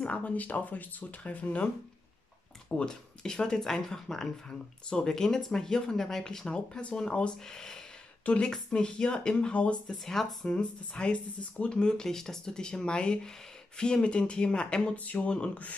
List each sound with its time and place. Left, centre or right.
0.0 s speech: left
2.8 s speech: centre
9.8 s speech: centre
10.4 s speech: left